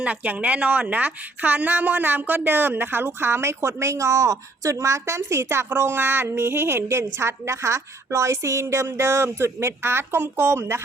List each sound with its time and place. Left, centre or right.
0.0 s a woman's voice: right